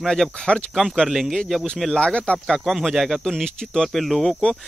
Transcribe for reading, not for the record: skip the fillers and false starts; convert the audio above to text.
अपना जब खर्च कम कर लेंगे, जब उसमें लागत आपका कम हो जाएगा, तो निश्चित तौर पे लोगों को